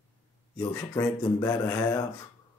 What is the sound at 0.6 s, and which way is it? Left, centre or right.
Speech, centre.